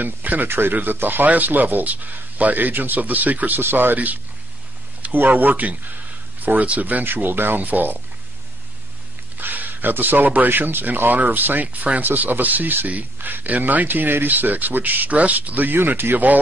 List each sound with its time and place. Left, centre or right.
0.0 s speech: right
9.4 s speech: right